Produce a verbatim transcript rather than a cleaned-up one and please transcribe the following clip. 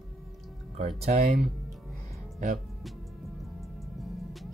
Card time. Yep.